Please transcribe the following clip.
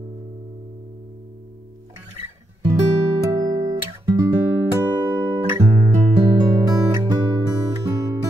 (no speech)